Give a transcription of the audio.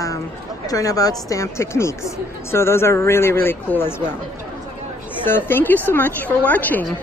Turnabout stamp techniques. So those are really, really cool as well. So thank you so much for watching.